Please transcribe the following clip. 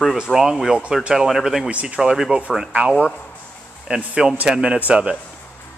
Prove us wrong. We hold clear title on everything. We sea trial every boat for an hour and film 10 minutes of it.